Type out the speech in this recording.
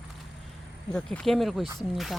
이렇게 깨물고 있습니다.